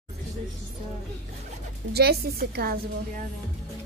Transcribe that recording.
Джеси се казва.